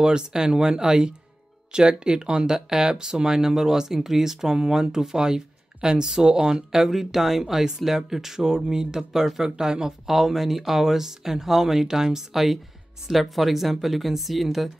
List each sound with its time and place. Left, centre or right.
0.0 s speech: centre
10.0 s speech: centre